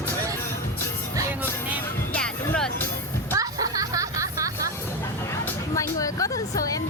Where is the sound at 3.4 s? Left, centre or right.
Right.